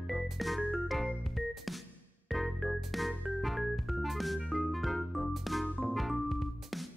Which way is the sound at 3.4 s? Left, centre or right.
Centre.